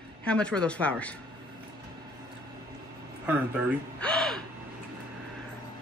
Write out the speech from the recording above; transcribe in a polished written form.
How much were those flowers? 130.